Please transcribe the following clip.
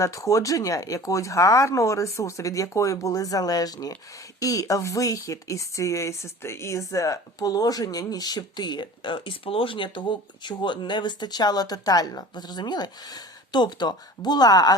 Надходження якогось гарного ресурсу, від якої були залежні, і вихід із положення нищеты, із положення того, чого не вистачало тотально. Ви зрозуміли? Тобто була